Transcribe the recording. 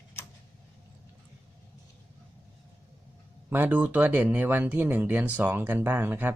มาดูตัวเด่นในวันที่ 1 เดือน 2 กันบ้างนะครับ